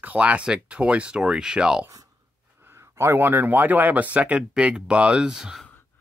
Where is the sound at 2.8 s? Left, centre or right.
Right.